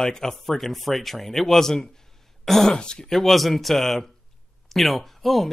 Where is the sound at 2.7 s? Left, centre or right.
Left.